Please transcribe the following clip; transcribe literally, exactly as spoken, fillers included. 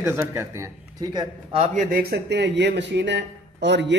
Gazette कहते हैं। ठीक है, आप ये देख सकते हैं ये मशीन है और ये।